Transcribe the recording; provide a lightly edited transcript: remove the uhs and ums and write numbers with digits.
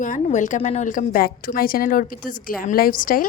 Welcome and welcome back to my channel Arpita's Glam Lifestyle.